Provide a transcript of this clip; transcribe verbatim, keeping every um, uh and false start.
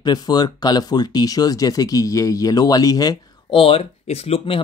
Prefer colourful T shirts, जैसे कि ये येलो वाली है। और इस लुक में।